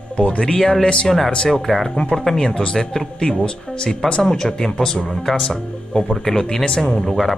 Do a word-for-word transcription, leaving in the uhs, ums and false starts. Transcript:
Podría lesionarse o crear comportamientos destructivos si pasa mucho tiempo solo en casa o porque lo tienes en un lugar.